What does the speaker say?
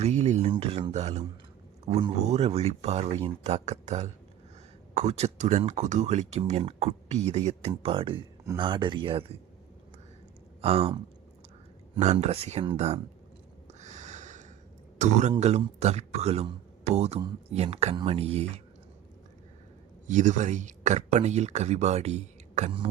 வெயிலில் நின்றிருந்தாலும் உன் ஓர விழிப்பார்வையின் தாக்கத்தால் கூச்சத்துடன் குதூகலிக்கும் என் குட்டி இதயத்தின் பாடு நாடறியாது. ஆம், நான் ரசிகன்தான். தூரங்களும் தவிப்புகளும் போதும் என் கண்மணியே. இதுவரை கற்பனையில் கவிபாடி.